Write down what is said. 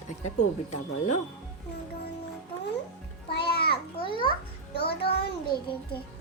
একটা কবিতা বলো। নতুন নতুন পায়াগুলো দোদন বেজেছে।